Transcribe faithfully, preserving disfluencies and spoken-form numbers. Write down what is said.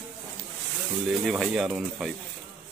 ले ली भाई are one five.